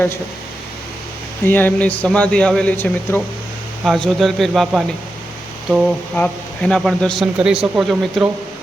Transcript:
છે. અહીંયા એમની સમાધિ આવેલી છે મિત્રો, આ જોધલપીર બાપાની. તો આપ એના પણ દર્શન કરી શકો છો મિત્રો.